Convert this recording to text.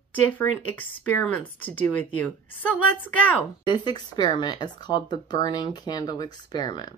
Different experiments to do with you. So let's go. This experiment is called the burning candle experiment.